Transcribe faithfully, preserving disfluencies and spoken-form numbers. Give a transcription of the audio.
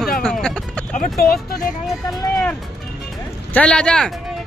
अब टॉस तो देखेंगे, चल ले यार। चल आजा।